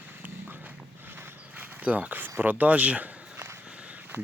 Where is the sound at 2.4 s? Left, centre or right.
Right.